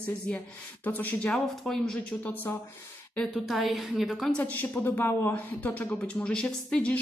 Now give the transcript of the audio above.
Decyzje, to, co się działo w Twoim życiu, to, co tutaj nie do końca Ci się podobało, to, czego być może się wstydzisz.